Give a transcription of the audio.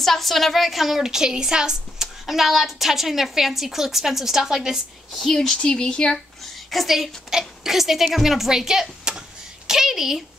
Stuff. So whenever I come over to Katie's house, I'm not allowed to touch any of their fancy, cool, expensive stuff like this huge TV here, because they think I'm gonna break it. Katie.